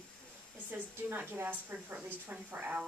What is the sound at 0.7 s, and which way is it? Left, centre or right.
Speech, right.